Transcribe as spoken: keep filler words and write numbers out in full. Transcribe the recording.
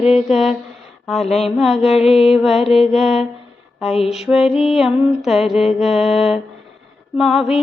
வருக, அலைமகளே வருக, ஐஸ்வர்யம் தருக. மாவி.